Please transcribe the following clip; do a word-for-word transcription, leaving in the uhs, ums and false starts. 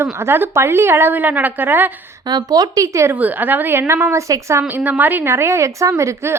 அதாவது பள்ளி அளவில் நடக்கிற போட்டித் தேர்வு, அதாவது என்எம்எம்எஸ் எக்ஸாம், இந்த மாதிரி நிறைய எக்ஸாம் இருக்குது.